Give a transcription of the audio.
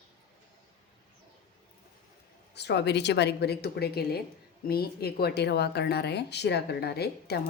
स्ट्रॉबेरीचे बारीक बारीक तुकडे केले. मी एक वाटी रवा करणार आहे, शिरा करणार आहे, त्यामुळे.